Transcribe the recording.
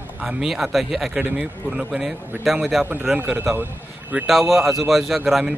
आम्ही आता ही अकॅडमी पूर्णपणे विट्यामध्ये आपण रन करत आहोत. विटा व आजूबाजूच्या ग्रामीण.